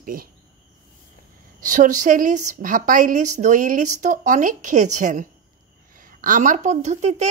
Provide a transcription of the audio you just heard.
সরষে ইলিশ, ভাপা ইলিশ, দই ইলিশ তো অনেক খেয়েছেন। আমার পদ্ধতিতে।